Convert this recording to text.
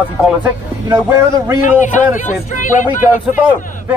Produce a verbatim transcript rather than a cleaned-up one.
Politics. You know, where are the real alternatives when we go to vote?